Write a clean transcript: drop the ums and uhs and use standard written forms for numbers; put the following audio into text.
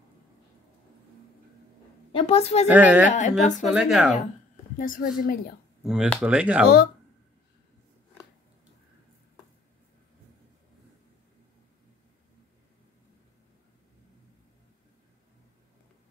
Eu posso fazer melhor. O meu ficou legal. Eu posso fazer melhor. O meu ficou legal. Oh.